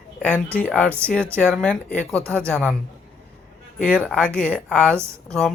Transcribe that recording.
NTRCA chairman একথা জানান। এর আগে আজ।